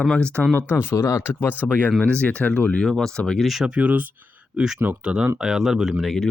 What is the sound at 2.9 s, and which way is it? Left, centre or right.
Speech, centre.